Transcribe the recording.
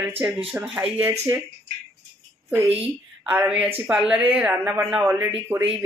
ভীষণ হাই আছে। তো এই, আর আমি আছি পার্লারে, রান্না বান্না অলরেডি করেই।